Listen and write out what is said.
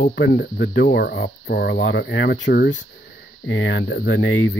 Opened the door up for a lot of amateurs and the Navy.